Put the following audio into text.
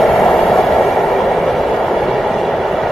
(no speech)